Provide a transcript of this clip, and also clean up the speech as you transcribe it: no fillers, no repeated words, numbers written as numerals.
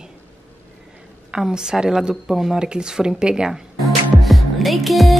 A mussarela do pão na hora que eles forem pegar.